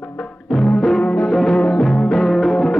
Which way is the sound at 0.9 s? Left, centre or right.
Centre.